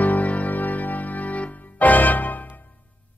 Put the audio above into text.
(no speech)